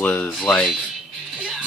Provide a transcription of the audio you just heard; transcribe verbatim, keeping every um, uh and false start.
Was like.